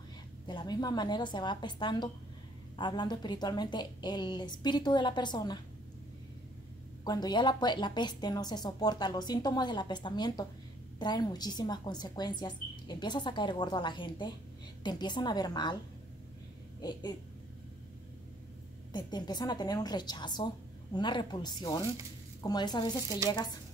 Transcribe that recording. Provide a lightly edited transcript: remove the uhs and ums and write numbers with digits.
De la misma manera se va apestando, hablando espiritualmente, el espíritu de la persona. Cuando ya la peste no se soporta, los síntomas del apestamiento traen muchísimas consecuencias. Le empiezas a caer gordo a la gente, te empiezan a ver mal, te empiezan a tener un rechazo, una repulsión, como de esas veces que llegas.